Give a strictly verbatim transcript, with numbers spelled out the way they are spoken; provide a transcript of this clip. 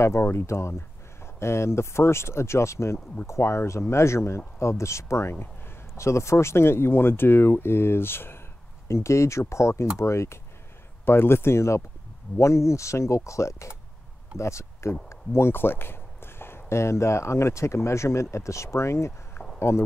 I've already done. And the first adjustment requires a measurement of the spring. So the first thing that you want to do is engage your parking brake by lifting it up one single click. That's good, one click. And uh, I'm gonna take a measurement at the spring on the